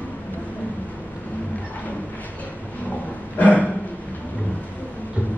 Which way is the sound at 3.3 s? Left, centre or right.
Left.